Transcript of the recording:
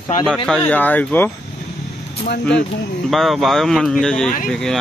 बखर जाएगो। मंदिर घूमे। बड़ो बड़ो मंदिर।